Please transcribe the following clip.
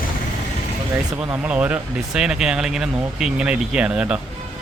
അപ്പോൾ ഗൈസ്, അപ്പോൾ നമ്മൾ ഓരോ ഡിസൈനൊക്കെ ഞങ്ങളിങ്ങനെ നോക്കി ഇങ്ങനെ ഇരിക്കുകയാണ് കേട്ടോ.